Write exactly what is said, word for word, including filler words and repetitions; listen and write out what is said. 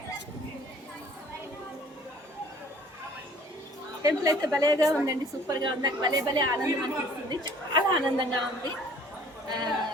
Temple అయితే భలేగా ఉందండి, సూపర్గా ఉంది. నాకు భలే భలే ఆనందం అనిపిస్తుంది, చాలా ఆనందంగా ఉంది. ఆ,